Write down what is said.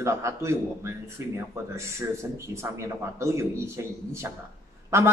道它对我们睡眠或者是身体上面的话都有一些影响的。那么。